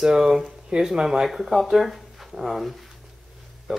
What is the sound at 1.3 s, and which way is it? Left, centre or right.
Speech, centre.